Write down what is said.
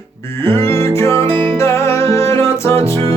Büyük Önder Atatürk.